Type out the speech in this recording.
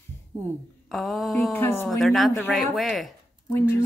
Oh, because they're not the right way. When you